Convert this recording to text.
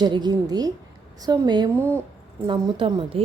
జరిగింది. సో మేము నమ్ముతాం అది.